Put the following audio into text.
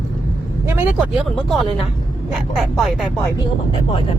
เนี่ยไม่ได้กดเยอะเหมือนเมื่อก่อนเลยนะเนี่ยแตะปล่อยแตะปล่อยพี่เขาบอกแตะปล่อยแต่